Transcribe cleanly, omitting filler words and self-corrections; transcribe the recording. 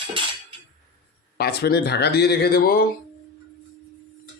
5 minute Dhaka দিয়ে রেখে দেবো।